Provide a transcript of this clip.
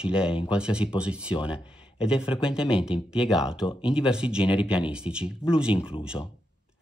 In qualsiasi posizione ed è frequentemente impiegato in diversi generi pianistici, blues incluso.